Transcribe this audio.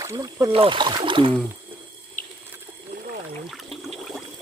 มันเพิ่นหลอก อืม